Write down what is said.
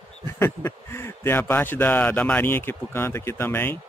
Tem a parte da marinha aqui pro canto aqui também.